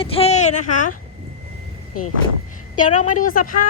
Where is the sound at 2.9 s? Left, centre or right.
Left.